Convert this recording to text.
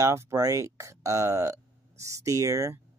Off break, steer.